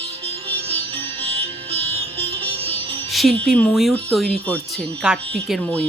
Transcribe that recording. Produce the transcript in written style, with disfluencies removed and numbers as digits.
শিল্পী ময়ূর তৈরি করছেন, কার্তিকের ময়ূর।